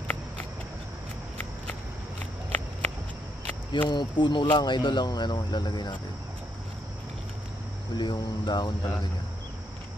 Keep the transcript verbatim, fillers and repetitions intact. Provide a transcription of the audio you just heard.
Yung puno lang, idol, lang ano, ilalagay natin. Huli yung dahon talaga niya.